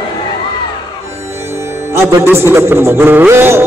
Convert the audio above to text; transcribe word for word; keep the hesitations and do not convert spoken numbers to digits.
ಆ ಬಡ್ಡಿ ಸೀನಪ್ಪನ ಮಗಳು.